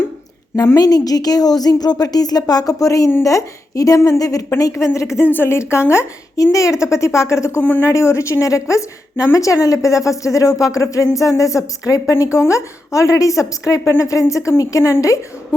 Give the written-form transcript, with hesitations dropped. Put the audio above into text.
நம்ம இன்னைக்கு GK housing ப்ராப்பர்ட்டிஸில் பார்க்க போகிற இந்த இடம் வந்து விற்பனைக்கு வந்திருக்குதுன்னு சொல்லியிருக்காங்க. இந்த இடத்த பற்றி பார்க்குறதுக்கு முன்னாடி ஒரு சின்ன ரெக்வஸ்ட். நம்ம சேனல் இப்போ தான் ஃபஸ்ட்டு தடவை பார்க்குற ஃப்ரெண்ட்ஸாக இருந்தால் சப்ஸ்கிரைப் பண்ணிக்கோங்க. ஆல்ரெடி சப்ஸ்கிரைப் பண்ண ஃப்ரெண்ட்ஸுக்கு மிக்க நன்றி.